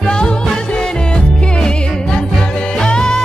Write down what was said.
Soul is in his kiss.